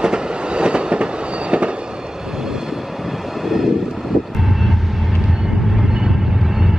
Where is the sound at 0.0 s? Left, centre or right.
Right.